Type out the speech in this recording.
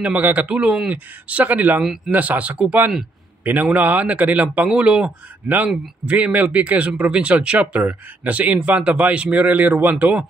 Na makakatulong sa kanilang nasasakupan. Pinangunahan ng kanilang Pangulo ng VMLP Quezon Provincial Chapter na si Infanta Vice Mayor Eli Ruanto.